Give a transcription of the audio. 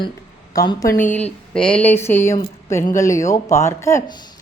கம்பெனியில் வேலை செய்யும் பெண்களையோ பார்க்க.